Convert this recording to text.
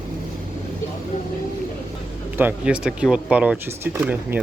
Так, есть такие вот пароочистители. Нет,